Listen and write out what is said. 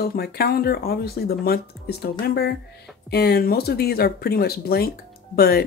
My calendar, obviously the month is November, and most of these are pretty much blank, but